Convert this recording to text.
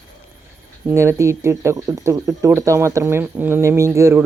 ഇങ്ങനെ തീറ്റ ഇട്ട് കൊടുത്താൽ മാത്രമേ മീൻ കയറുള്ളൂ.